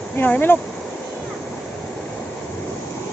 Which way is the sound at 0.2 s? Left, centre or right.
Left.